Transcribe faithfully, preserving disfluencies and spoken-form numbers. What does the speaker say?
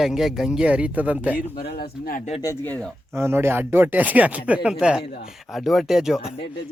ಹಂಗೆ ಗಂಗೆ ಹರಿತದಂತೆ. ನೀರು ಬರಲ್ಲ, ಸುಮ್ಮನೆ ಅಡ್ವರ್ಟೈಸ್ಗೆ ಇದು. ಆ, ನೋಡಿ, ಅಡ್ವರ್ಟೈಸ್ ಹಾಕಿದಂತೆ, ಅಡ್ವರ್ಟೈಸು. ಅಡ್ವರ್ಟೈಸ್.